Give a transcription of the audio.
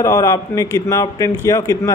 और आपने कितना ऑब्टेन किया और कितना।